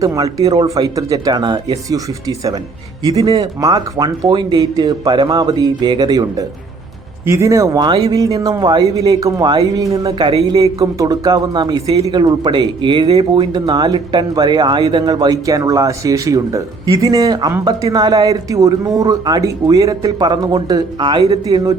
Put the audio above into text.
Multi role fighter ജെറ്റാണ് Su-57. ഇതിന് Mac 1.8 പരമാവധി വേഗതയുണ്ട്. ഇതിന് വായുവിൽ നിന്നും വായുവിലേക്കും വായുവിൽ നിന്ന് കരയിലേക്കും തൊടുക്കാവുന്ന മിസൈലുകൾ ഉൾപ്പെടെ 7.4 ടൺ വരെ ആയുധങ്ങൾ വഹിക്കാനുള്ള ശേഷിയുണ്ട്. ഇതിന് 54,100 അടി ഉയരത്തിൽ പറന്നുകൊണ്ട് 1800.